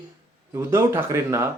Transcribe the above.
Uddhav ठाकरेंना.